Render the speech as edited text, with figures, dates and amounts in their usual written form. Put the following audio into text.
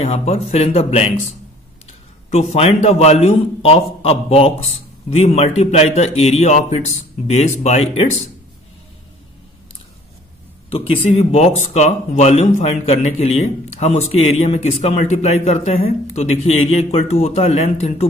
यहाँ पर fill in the blanks. To find the volume of a box we multiply the area of its base by its. तो किसी भी box का volume find करने के लिए हम उसके एरिया में किसका मल्टीप्लाई करते हैं, तो देखिए area equal to होता है लेंथ इंटू।